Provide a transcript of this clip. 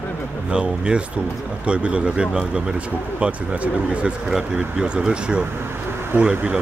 Na ovom mjestu, a to je bilo za vrijeme anglo-američke okupacije, znači Drugi svjetski rat je već bio završio. Pula je bila